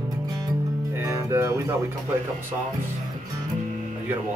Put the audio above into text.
And we thought we'd come play a couple songs. You got a wall.